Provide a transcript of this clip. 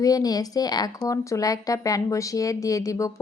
ধুয়ে নিয়েছি। এখন চুলায় একটা প্যান বসিয়ে দিয়ে দিব।